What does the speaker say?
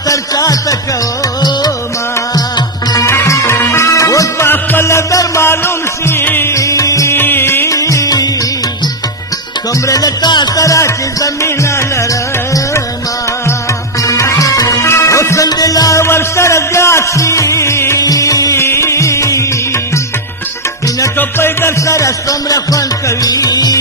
تر چاته کومه. اوس به خپله در معلوم شي څومره له تا سره چې زمینه لرمه. حسن دې لا ورسره زیات شي، مینه ټوپۍ در سره څومره خوند کوي.